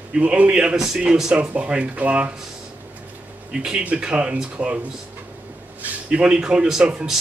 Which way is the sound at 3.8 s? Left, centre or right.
Centre.